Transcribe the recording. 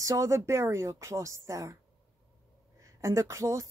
Saw the burial cloth there, and the cloth.